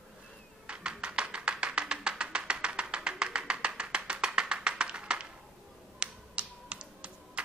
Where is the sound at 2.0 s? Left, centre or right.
Centre.